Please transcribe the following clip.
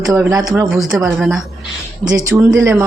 পারবে না, তোমরা বুঝতে পারবে না যে চুন দিলে।